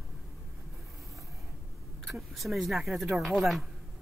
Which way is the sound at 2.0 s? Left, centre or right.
Centre.